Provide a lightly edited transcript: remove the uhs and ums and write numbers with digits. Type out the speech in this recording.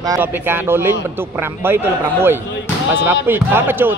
តពីការដូរលីងបន្ទុក8-6បាទសម្រាប់2ខនមកចូល។